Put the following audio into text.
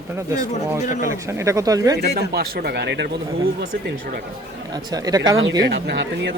আপনারা জাস্ট একটা কালেকশন। এটা কত আসবে? এটার দাম 500 টাকা, আর এটার মধ্যে হুবহু আছে 300 টাকা। আচ্ছা, এটা কারণ কি? আপনি হাতে নিয়ে।